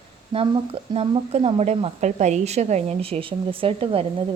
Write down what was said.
നമുക്ക് നമ്മുടെ മക്കൾ പരീക്ഷ കഴിഞ്ഞതിന് ശേഷം റിസൾട്ട് വരുന്നത്.